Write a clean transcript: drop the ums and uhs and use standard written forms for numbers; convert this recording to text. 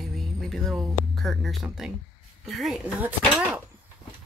Maybe a little curtain or something. All right, now let's go out.